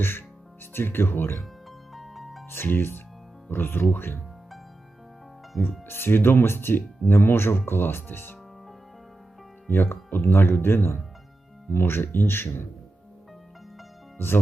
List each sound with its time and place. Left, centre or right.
0.0 s speech: left
1.9 s music: centre
2.5 s speech: left
5.9 s speech: left
9.6 s speech: left